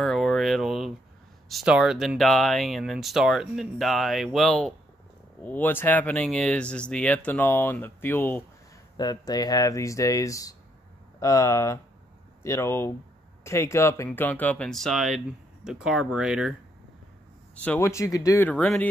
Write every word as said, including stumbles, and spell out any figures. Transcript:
Or it'll start then die and then start and then die. Well, what's happening is is the ethanol and the fuel that they have these days, uh, it'll cake up and gunk up inside the carburetor. So what you could do to remedy